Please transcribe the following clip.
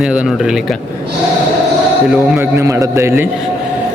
ಅದ ನೋಡ್ರಿ ಇಲ್ಲಿಕ. ಇಲ್ಲಿ ಹೋಮ ಯಜ್ಞ ಮಾಡದ್ದ ಇಲ್ಲಿ.